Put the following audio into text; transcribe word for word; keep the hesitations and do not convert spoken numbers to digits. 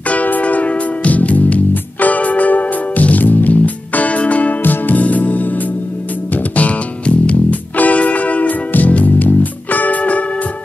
(no speech)